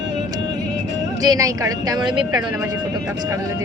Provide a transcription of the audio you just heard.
जे नाही काढत, त्यामुळे मी प्रणवला माझे फोटोग्राफ्स काढायला.